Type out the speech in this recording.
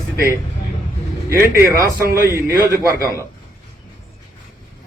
పరిస్థితి ఏంటి రాష్ట్రంలో, ఈ నియోజకవర్గంలో?